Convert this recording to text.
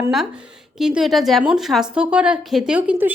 রান্না, কিন্তু এটা যেমন স্বাস্থ্যকর আর খেতেও কিন্তু।